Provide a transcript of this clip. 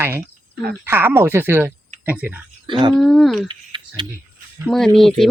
ถามเอาซื่อๆ จังซี่นะ ครับ อันนี้ มื้อนี้สิ